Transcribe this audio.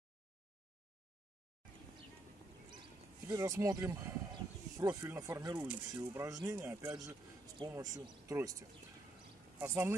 Теперь рассмотрим профильно формирующие упражнения, опять же, с помощью трости. Основные